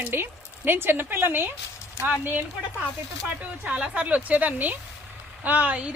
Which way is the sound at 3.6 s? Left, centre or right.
Centre.